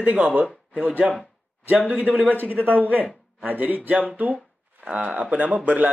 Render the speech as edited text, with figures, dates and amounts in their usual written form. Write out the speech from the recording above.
Tengok apa? Tengok jam. Jam tu kita boleh baca, kita tahu kan? Ha, jadi jam tu apa nama, berlalu.